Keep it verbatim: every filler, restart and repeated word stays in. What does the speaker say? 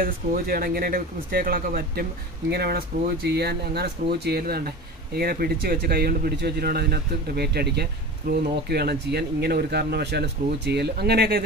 Screw ചെയ്യണം, ഇങ്ങനെ മിസ്റ്റേക്കുകളൊക്കെ പറ്റും, ഇങ്ങനെ വേണം സ്ക്രൂ ചെയ്യാൻ, അങ്ങനെ സ്ക്രൂ ചെയ്യരുത്. ഇങ്ങനെ പിടിച്ച് വെച്ച് കൈ കൊണ്ട് പിടിച്ച് വെച്ചിട്ട് വേണം അതിനകത്ത് റിവേറ്റ് അടിക്കാൻ, സ്ക്രൂ നോക്കി വേണം ചെയ്യാൻ, ഇങ്ങനെ ഒരു കാരണവശാലും സ്ക്രൂ ചെയ്യൽ, അങ്ങനെയൊക്കെ.